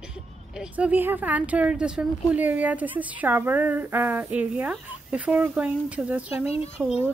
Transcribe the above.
So we have entered the swimming pool area. This is shower area. Before going to the swimming pool,